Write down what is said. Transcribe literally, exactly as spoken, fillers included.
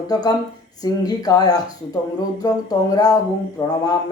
সিংহিকায়া সুতং রৌদ্রং তং রাহুং প্রণমাম্য।